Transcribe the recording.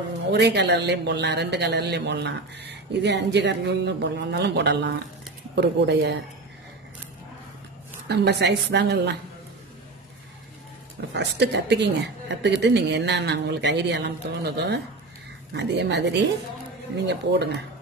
ஒரே கலர்லேயும் போடலாம், ரெண்டு கலர்லேயும் போடலாம். இதே 5 கலரில் போடலாம்னாலும் போடலாம். ஒரு கூடைய நம்ம சைஸ் தாங்க எல்லாம். ஃபஸ்ட்டு கற்றுக்கிங்க. கற்றுக்கிட்டு நீங்கள் என்னென்ன உங்களுக்கு ஐடியாலாம் தோணுதோ அதே மாதிரி நீங்கள் போடுங்க.